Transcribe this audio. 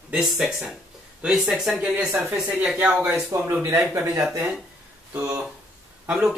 This section. तो इस section के लिए सरफेस एरिया क्या होगा, इसको हम लोग डिराइव करने जाते हैं। तो हम लोग।